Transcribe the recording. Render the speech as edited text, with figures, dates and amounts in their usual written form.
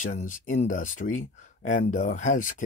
Industry and the healthcare.